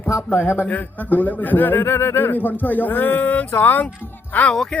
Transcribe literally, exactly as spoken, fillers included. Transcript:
พับหน่อยให้มันดูแล้วมันสวย เด้อเด้อเด้อเด้อ มีคนช่วยยกไหม หนึ่งสองอ้าวโอเค